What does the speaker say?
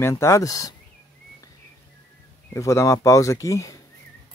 Alimentadas. Eu vou dar uma pausa aqui.